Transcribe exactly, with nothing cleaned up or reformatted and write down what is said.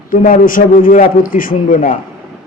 তোমার ওসব ওজোর আপত্তি শুনব না।